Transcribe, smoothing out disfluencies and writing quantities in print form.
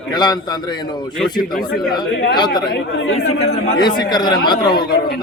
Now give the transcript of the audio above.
ಕೆಳ ಅಂತ ಅಂದ್ರೆ ಏನು, ಶೋಷಿತ ವರ್ಗ? ಯಾವ ತರ? AC ಕರೆದ್ರೆ ಮಾತ್ರ ಹೋಗೋರು.